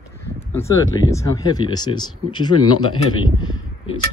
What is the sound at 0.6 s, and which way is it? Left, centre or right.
Speech, centre.